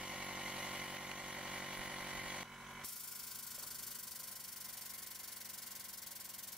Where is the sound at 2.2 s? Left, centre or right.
Right.